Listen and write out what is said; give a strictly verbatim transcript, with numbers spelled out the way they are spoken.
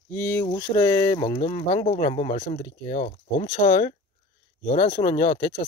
이 우스레 먹는 방법을 한번 말씀드릴게요. 봄철 연한수는요, 대처.